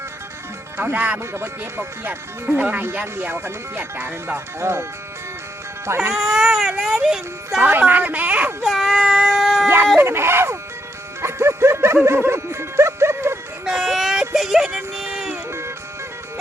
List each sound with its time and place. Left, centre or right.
0.8 s speech: right
1.2 s speech: right
6.1 s speech: centre
7.6 s speech: right
8.6 s baby cry: centre
9.4 s howl: centre
9.6 s a sound: right
10.0 s speech: right
11.2 s music: right
13.7 s a sound: centre
15.0 s music: centre